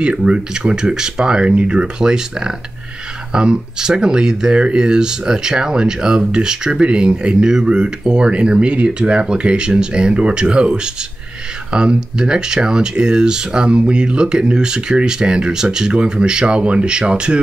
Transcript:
Root that's going to expire and need to replace that. Secondly, there is a challenge of distributing a new root or an intermediate to applications and or to hosts. The next challenge is when you look at new security standards, such as going from a SHA-1 to SHA-2.